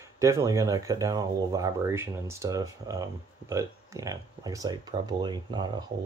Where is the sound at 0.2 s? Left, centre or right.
Centre.